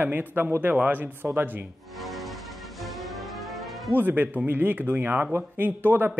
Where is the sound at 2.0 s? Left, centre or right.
Centre.